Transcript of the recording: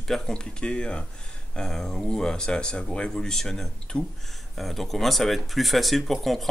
Super compliqué où ça vous révolutionne tout. Donc au moins ça va être plus facile pour comprendre.